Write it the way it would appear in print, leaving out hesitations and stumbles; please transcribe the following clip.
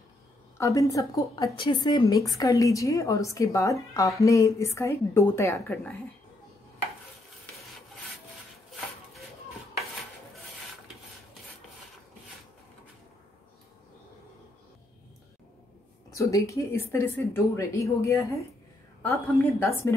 अब इन सबको अच्छे से मिक्स कर लीजिए और उसके बाद आपने इसका एक डो तैयार करना है। देखिए इस तरह से डो रेडी हो गया है। अब हमने 10 मिनट